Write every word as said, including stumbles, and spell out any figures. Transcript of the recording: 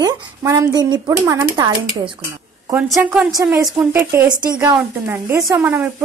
మనం దీన్ని ఇప్పుడు మనం తాలింపు వేసుకుందాం. కొంచెం కొంచెం వేసుకుంటే టేస్టీగా ఉంటుందండి. సో మనం ఇప్పుడు.